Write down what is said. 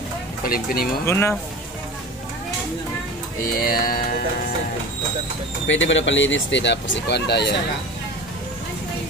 Palimpin mo? Guna. Yeah. Pwede ba na palinis te tapos ikuan yan?